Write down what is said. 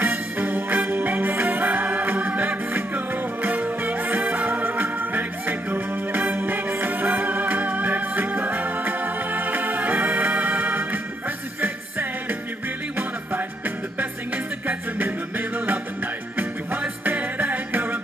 Oh, Mexico, Mexico, Mexico, Mexico. Francis Drake said, if you really want to fight, the best thing is to catch 'em in the middle of the night. We hoisted anchor.